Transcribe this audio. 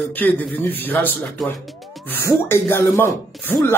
Qui est devenue virale sur la toile. Vous également, vous.